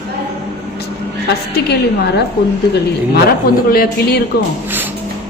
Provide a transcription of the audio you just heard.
First கேள்வி மர பொந்துகளில். மர பொந்துகளியா கிளி இருக்கும்?